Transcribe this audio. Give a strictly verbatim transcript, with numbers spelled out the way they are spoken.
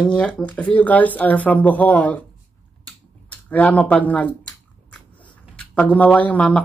If you guys are from Bohol, kaya mo pag nag pag gumawa yung mama.